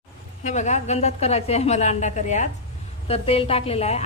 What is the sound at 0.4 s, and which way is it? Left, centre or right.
A woman's voice, left.